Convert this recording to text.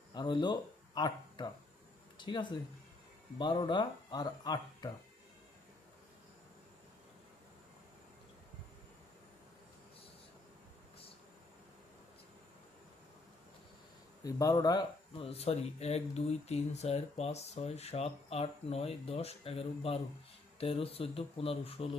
আর হইলো 8টা, ঠিক আছে? 12টা আর 8টা। এই 12টা, সরি, 1 2 3 4 5 6 7 8 9 10 11 12 13 14 15 16।